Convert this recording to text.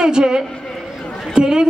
Sadece televizyon.